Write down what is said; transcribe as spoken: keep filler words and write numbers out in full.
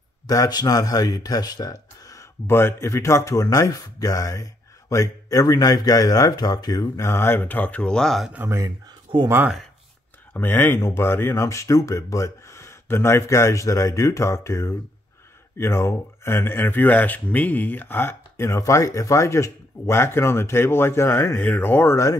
That's not how you test that. But if you talk to a knife guy, like every knife guy that I've talked to, now I haven't talked to a lot. I mean, who am I? I mean, I ain't nobody and I'm stupid, but the knife guys that I do talk to, you know, and, and if you ask me, I, you know, if I, if I just whack it on the table like that, I didn't hit it hard. I didn't.